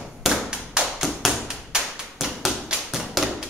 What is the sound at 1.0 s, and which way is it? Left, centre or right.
Tap, centre.